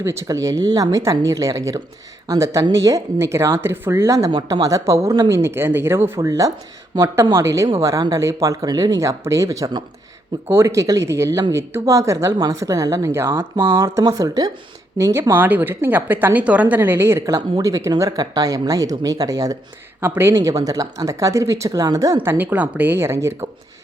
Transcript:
வீச்சுக்கள் எல்லாமே தண்ணீரில் இறங்கிடும். அந்த தண்ணியை இன்றைக்கி ராத்திரி ஃபுல்லாக அந்த மொட்டை, அதாவது பௌர்ணமி இன்றைக்கி அந்த இரவு ஃபுல்லாக மொட்டை மாடியிலேயே உங்கள் வராண்டாலேயோ பால்கனிலேயோ நீங்கள் அப்படியே வச்சிடணும். உங்கள் கோரிக்கைகள் இது எல்லாம் எதுவாக இருந்தாலும் மனசுக்குள்ள நல்லா நீங்கள் ஆத்மார்த்தமாக சொல்லிட்டு நீங்கள் மாடி விட்டுட்டு நீங்கள் அப்படியே தண்ணி திறந்த நிலையிலே இருக்கலாம். மூடி வைக்கணுங்கிற கட்டாயம்லாம் எதுவுமே கிடையாது. அப்படியே நீங்கள் வந்துடலாம். அந்த கதிர்வீச்சுகளானது அந்த தண்ணிக்குள்ளே அப்படியே இறங்கியிருக்கும்.